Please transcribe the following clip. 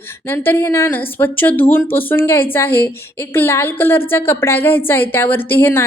नंतर हे नाणं स्वच्छ धुवून पुसून घ्यायचं आहे. एक लाल कलरचा कपडा घ्यायचा आहे, त्यावरती हे नाणं.